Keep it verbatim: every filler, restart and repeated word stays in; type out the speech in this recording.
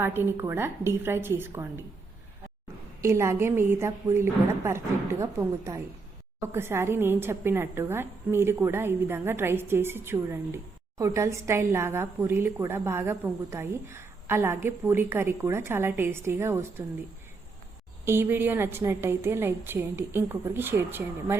వాటిని కూడా deep fry చేసుకోండి. ఇలాగే మిగతా పూరీలు కూడా పర్ఫెక్ట్గా పొంగుతాయి. ఒకసారి నేను చెప్పినట్టుగా మీరు కూడా ఈ విధంగా ట్రై చేసి చూడండి. హోటల్ స్టైల్ లాగా పూరీలు కూడా బాగా పొంగుతాయి. అలాగే పూరీ కర్రీ కూడా చాలా టేస్టీగా వస్తుంది. ఈ వీడియో నచ్చినట్టయితే లైక్ చేయండి, ఇంకొకరికి షేర్ చేయండి. మరి.